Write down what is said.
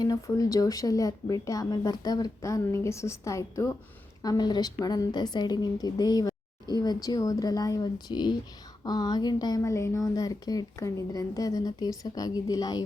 ಏನೋ ಫುಲ್ ಜೋಶಲ್ಲಿ ಹತ್ಬಿಟ್ಟೆ. ಆಮೇಲೆ ಬರ್ತಾ ಬರ್ತಾ ನನಗೆ ಸುಸ್ತಾಯಿತು. ಆಮೇಲೆ ರೆಸ್ಟ್ ಮಾಡೋಣ ಅಂತ ಸೈಡಿಗೆ ನಿಂತಿದ್ದೆ. ಈ ಅಜ್ಜಿ ಹೋದ್ರಲ್ಲ, ಈ ಅಜ್ಜಿ ಆಗಿನ ಟೈಮಲ್ಲಿ ಏನೋ ಒಂದು ಹರಕೆ ಇಟ್ಕೊಂಡಿದ್ರಂತೆ, ಅದನ್ನು ತೀರ್ಸೋಕ್ಕಾಗಿದ್ದಿಲ್ಲ.